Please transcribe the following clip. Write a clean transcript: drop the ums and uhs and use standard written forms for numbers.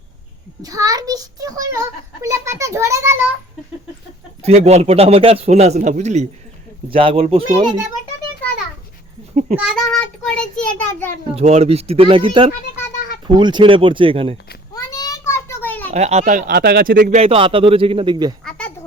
ঝড় বৃষ্টি হলো, ফুলের পাতা ঝরে গেল। তুই এই গল্পটা আমাকে আর শোনাস না, বুঝলি? যা গল্প শোনালি। মেরে দেবো তো কাদা কাদা হাট করেছি এটার জন্য। ঝড় বৃষ্টিতে নাকি তার এখানে কাদা হাট ফুল ছিঁড়ে পড়ছে এখানে। অনেক কষ্ট করে লাগে। আতা আতা গাছে দেখবি, আয় তো, আতা ধরেছে কিনা দেখবি আয়। আতা।